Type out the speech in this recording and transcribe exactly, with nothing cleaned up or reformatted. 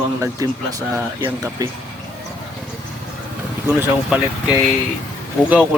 Ang nagtimpla sa iyang kape. Di ko na siya palit kay hugaw ko.